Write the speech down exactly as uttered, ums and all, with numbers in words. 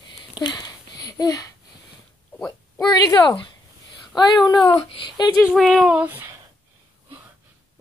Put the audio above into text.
Where'd it go? I don't know. It just ran off.